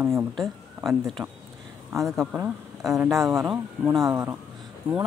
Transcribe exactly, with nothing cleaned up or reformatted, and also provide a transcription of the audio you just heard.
கும்பிட்டு வந்துட்டோம். அதுக்கப்புறம் ரெண்டாவது வாரம், மூணாவது வாரம் மூணா.